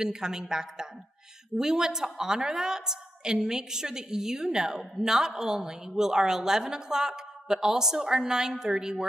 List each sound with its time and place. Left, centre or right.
0.0 s a woman's voice: centre